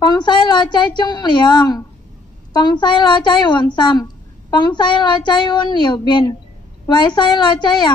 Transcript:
放西来在中凉，放西来在云山，放西来在云右边，外西来在。